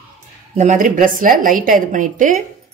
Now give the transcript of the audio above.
இந்த மாதிரி ப்ரெஷ்ஷில் லைட்டாக இது பண்ணிவிட்டு.